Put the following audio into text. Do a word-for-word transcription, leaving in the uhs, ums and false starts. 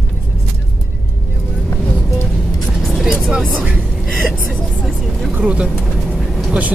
Встретилась с соседним. Круто. Очень.